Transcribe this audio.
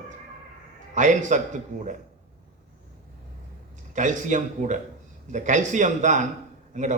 Iron சத்து கூட, calcium கூட. இந்த கல்சியம் தான் எங்களோட.